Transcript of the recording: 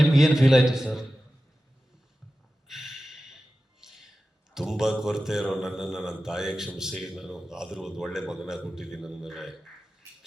ನಿಮ್ಗೆ ಏನು ಫೀಲ್ ಆಯಿತು ಸರ್? ತುಂಬ ಕೊರತೆ ಇರೋ ನನ್ನನ್ನು ನನ್ನ ತಾಯಿಯ ಕ್ಷಮಿಸಿ, ನಾನು ಆದರೂ ಒಂದು ಒಳ್ಳೆ ಮಗನಾಗಿ ಹುಟ್ಟಿದ್ದೀನಿ ಅಂದಮೇಲೆ.